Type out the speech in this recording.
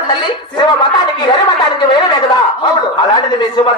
తల్లి శివ మతానికి హరి మతానికి వేరే కదా. అవును. అలాంటిది మీ శివ.